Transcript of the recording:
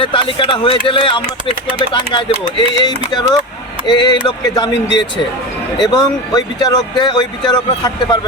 তালিকাটা হয়ে গেলে আমরা প্রেস ক্লাবে টাঙ্গায় দেবো, এই এই বিচারক এই এই লোককে জামিন দিয়েছে এবং ওই বিচারকরা থাকতে পারবে।